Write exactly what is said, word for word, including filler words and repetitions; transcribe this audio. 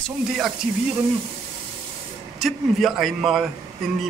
Zum Deaktivieren tippen wir einmal in die